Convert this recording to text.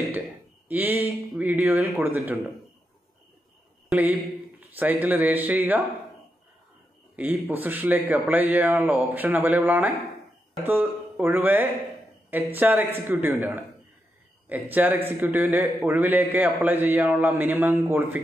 ഈ വീഡിയോയിൽ കൊടുത്തിട്ടുണ്ട്. നിങ്ങൾ ഈ സൈറ്റിൽ രജിസ്റ്റർ ചെയ്യുക. ഈ പൊസിഷനിലേക്ക് അപ്ലൈ ചെയ്യാനുള്ള ഓപ്ഷൻ അവൈലബിൾ ആണ്. അടുത്ത ഒഴിവ് HR എക്സിക്യൂട്ടീവിന്റെ ആണ്. HR എക്സിക്യൂട്ടീവിന്റെ ഒഴിവിലേക്ക് അപ്ലൈ ചെയ്യാനുള്ള മിനിമം ക്വാളിഫിക്കേഷൻ.